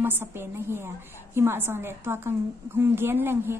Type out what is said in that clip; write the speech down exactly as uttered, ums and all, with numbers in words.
Ma sa pe na hi hi ma zong le to kang hung gen leng hi.